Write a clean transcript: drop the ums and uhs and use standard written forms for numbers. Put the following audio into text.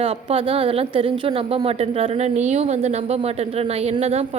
அப்பா தான் அதெல்லாம் தெரிஞ்சும் நம்ப மாட்டேன்றாருன்னா நீயும் வந்து நம்ப மாட்டேன்ற, நான் என்ன தான்.